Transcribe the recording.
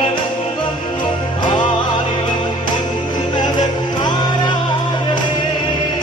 ആരിലും ഉന്നതൻ ആരാധനേ.